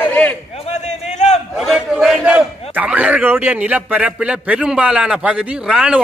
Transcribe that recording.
எமது நிலம் வேண்டும். தமிழர்களுடைய நிலப்பரப்பில் பெரும்பாலான பகுதி ராணுவ.